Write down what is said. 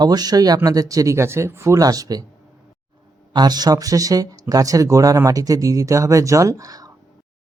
অবশ্যই আপনাদের চেরি গাছে ফুল আসবে। আর সবশেষে গাছের গোড়ার মাটিতে দিয়ে দিতে হবে জল।